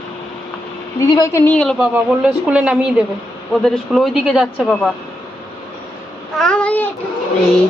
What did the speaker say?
দিদিভাইকে নিয়ে গেল বাবা, বললো স্কুলে নামিয়ে দেবে, ওদের স্কুলে ওইদিকে যাচ্ছে বাবা। এই।